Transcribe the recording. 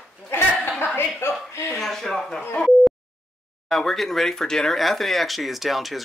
I know. That shit off now. We're getting ready for dinner. Anthony actually is down to his